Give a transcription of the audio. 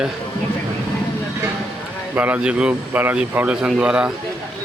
Balaji group, Balaji foundation દ્વારા.